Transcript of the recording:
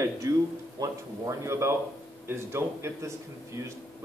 I do want to warn you about is don't get this confused.